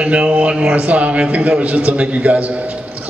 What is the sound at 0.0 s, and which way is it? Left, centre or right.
A man's voice, right.